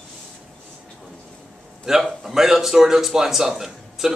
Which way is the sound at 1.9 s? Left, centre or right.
Centre.